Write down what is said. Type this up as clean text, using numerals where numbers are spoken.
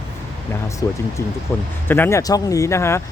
นะฮะสวยจริง ๆ ทุกคน ฉะนั้นเนี่ยช่องนี้นะฮะ